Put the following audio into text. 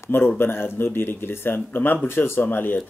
Mar walbana aada noo dhiirigelisaan dhammaan bulshada Soomaaliyeed.